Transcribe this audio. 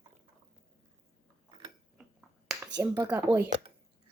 Всем пока. Ой.